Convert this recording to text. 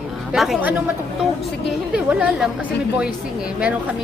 Pero kung anong matugtog, sige, hindi, wala lang. Kasi may voicing eh. Meron kami.